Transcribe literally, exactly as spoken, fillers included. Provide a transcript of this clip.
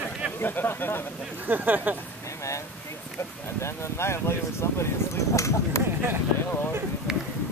Hey man, at the end of the night, I'm looking for somebody to sleep with.